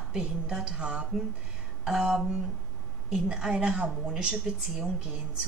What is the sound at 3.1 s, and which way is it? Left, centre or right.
Speech, centre.